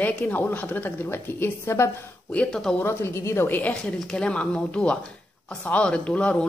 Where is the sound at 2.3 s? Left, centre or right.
Centre.